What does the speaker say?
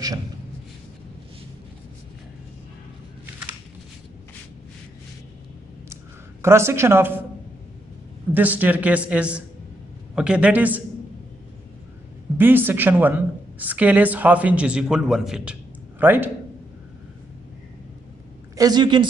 Cross section of this staircase is, okay, that is B section 1, scale is half inch is equal to 1 feet, right? As you can